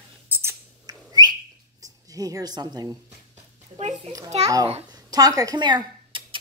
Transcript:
He hears something. Where's Tonka? Oh. Tonka, come here.